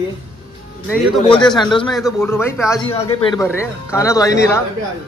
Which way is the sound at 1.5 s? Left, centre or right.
Centre.